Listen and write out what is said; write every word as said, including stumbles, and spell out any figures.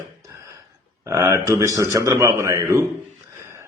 To Mister Chandrababu Naidu.